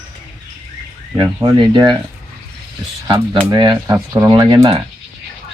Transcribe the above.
এখন এটা সাবধানে কাজ করার লাগে না।